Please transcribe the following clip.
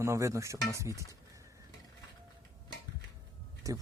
Воно видно, що воно світить. Типу.